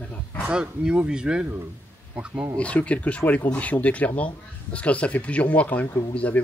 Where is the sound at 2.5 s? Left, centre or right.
Centre.